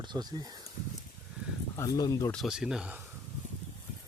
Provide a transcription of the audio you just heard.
ಸೊಸಿ, ಅಲ್ಲೊಂದು ದೊಡ್ಡ ಸೊಸಿನ.